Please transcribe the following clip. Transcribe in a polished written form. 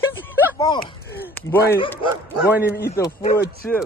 Boy ain't even eat the full chip.